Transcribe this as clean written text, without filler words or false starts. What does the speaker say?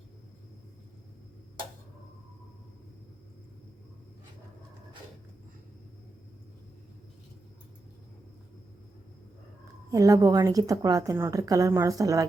ಎಲ್ಲ ಬೋಗಾಣಿಗೆ ತಗೊಳತ್ತೀನಿ ನೋಡ್ರಿ ಕಲರ್ ಮಾಡೋ ಸಲುವಾಗಿ.